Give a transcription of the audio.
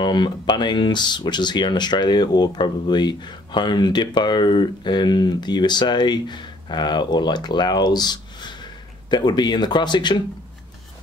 Bunnings, which is here in Australia, or probably Home Depot in the USA, or like Lowes. That would be in the craft section.